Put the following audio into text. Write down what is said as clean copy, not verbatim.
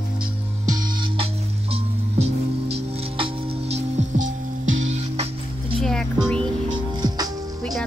The Jackery. We got